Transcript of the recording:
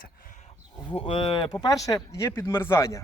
По-перше, є підмерзання.